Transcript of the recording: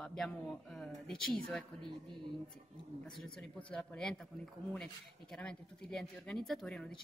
Abbiamo deciso, ecco, l'associazione Pozzo della Polenta con il comune e chiaramente tutti gli enti organizzatori hanno deciso.